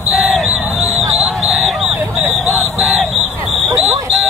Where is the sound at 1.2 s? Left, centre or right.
Centre.